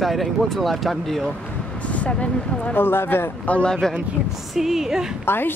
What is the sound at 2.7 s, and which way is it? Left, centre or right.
Speech, left.